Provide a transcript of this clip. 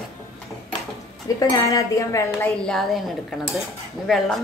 ഇതിപ്പോൾ ഞാനധികം വെള്ളം ഇല്ലാതെയാണ് എടുക്കണത്. ഇനി വെള്ളം.